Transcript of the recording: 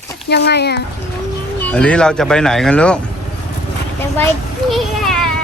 ยังไงอะ อันนี้เราจะไปไหนกันลูก จะไปเที่ยว